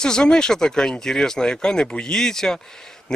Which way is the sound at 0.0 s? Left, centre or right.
Centre.